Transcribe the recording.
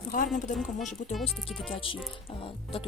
Гарним подарунком може бути ось такі дитячі.